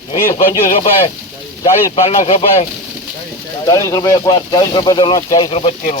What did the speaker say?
20, 25 रुपये, 40, 50 रुपये, 40 रुपये एक वार, 40 रुपये, दोन वार, 40 रुपये, तीन.